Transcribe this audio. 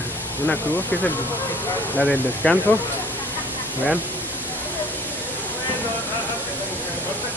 Una cruz que es la del descanso. Vean.